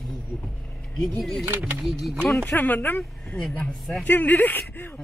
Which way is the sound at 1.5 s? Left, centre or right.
Right.